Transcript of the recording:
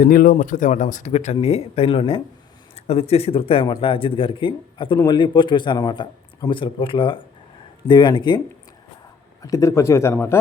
జర్నీలో మర్చిపోతాయన్నమాట సర్టిఫికెట్లు అన్నీ ట్రైన్లోనే. అది వచ్చేసి దొరుకుతాయన్నమాట అజిత్ గారికి. అతను మళ్ళీ పోస్ట్ వేస్తానమాట, పంపిస్తారు పోస్ట్లో దేవయానికి. అటు ఇద్దరికి పరిచయం అవుతాయి అనమాట.